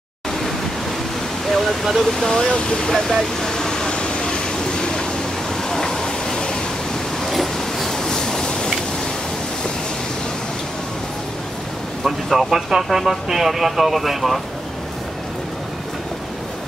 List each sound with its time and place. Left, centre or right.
1.5 s speech: centre; by 2.9 s left
3.1 s vehicle: centre
7.2 s train: centre
7.9 s a sound: centre
12.0 s speech: centre